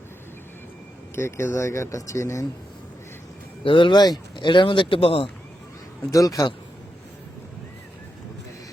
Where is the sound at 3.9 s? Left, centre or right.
Left.